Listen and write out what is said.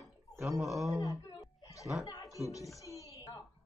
Got my, it's not coochie.